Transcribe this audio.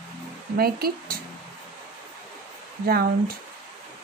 Make it round.